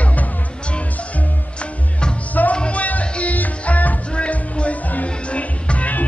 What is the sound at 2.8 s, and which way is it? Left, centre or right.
Music, left.